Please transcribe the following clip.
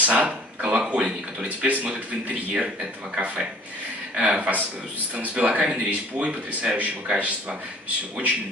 Фасад колокольни, который теперь смотрит в интерьер этого кафе. С белокаменной резьбой потрясающего качества. Все очень.